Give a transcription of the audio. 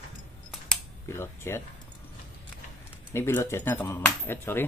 Pilot jet. Ini pilot jetnya teman-teman. Sorry.